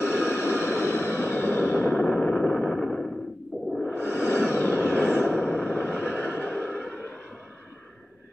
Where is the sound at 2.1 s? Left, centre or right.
Centre.